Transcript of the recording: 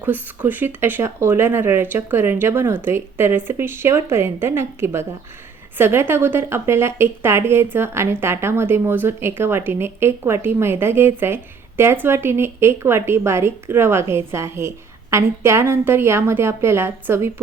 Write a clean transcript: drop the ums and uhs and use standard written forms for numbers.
खुसखुशीत अशा ओल्या नारळाच्या करंज्या बनवतोय. तर रेसिपी शेवटपर्यंत नक्की बघा. सगळ्यात अगोदर आपल्याला एक ताट घ्यायचं आणि ताटामध्ये मोजून एका वाटीने एक वाटी मैदा घ्यायचा आहे. त्याच वाटीने एक वाटी बारीक रवा घ्यायचा आहे आणि त्यानंतर यामध्ये आपल्याला चवी